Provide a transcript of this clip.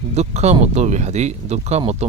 ದುಃಖ ಮತ್ತು ವ್ಯಾಧಿ, ದುಃಖ ಮತ್ತು.